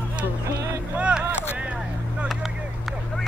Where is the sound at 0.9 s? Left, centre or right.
Centre.